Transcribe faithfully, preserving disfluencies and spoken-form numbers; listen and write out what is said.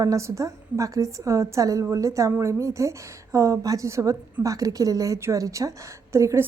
सुद्धा भाकरीच चालेल बोलले, त्यामुळे मी इथे भाजीसोबत भाकरी केलेली आहे ज्वारीच्या. तर इकडे.